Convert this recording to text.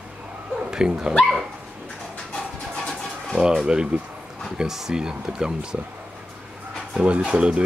Pink color. Wow, very good. You can see the gums. Then what is this fellow doing?